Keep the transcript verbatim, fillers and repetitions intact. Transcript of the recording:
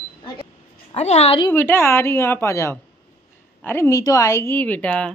अरे आ रही हूँ बेटा, आ रही हूँ, आप आ जाओ। अरे मी तो आएगी बेटा।